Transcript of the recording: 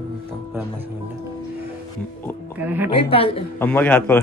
अम्मा से बोल रहा। अम्मा के हाथ पकड़।